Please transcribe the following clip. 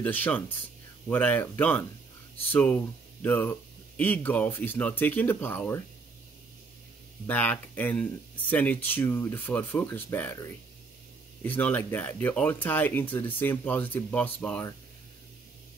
The shunts, what I have done. So the eGolf is not taking the power back and send it to the Ford Focus battery. It's not like that. They're all tied into the same positive bus bar.